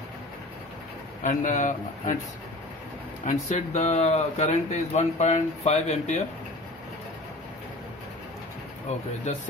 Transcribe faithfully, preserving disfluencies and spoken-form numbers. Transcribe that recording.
And, uh, and, and set the current is one point five ampere. Okay, just.